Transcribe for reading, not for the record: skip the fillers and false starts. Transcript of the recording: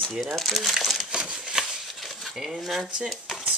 The adapter. And that's it.